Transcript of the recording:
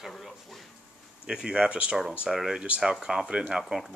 Cover it up for you. If you have to start on Saturday, just how confident, how comfortable.